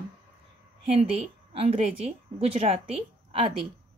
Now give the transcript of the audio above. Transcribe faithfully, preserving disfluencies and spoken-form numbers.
हिंदी, अंग्रेजी, गुजराती आदि।